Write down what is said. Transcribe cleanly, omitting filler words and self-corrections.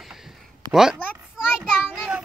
What? Let's slide down.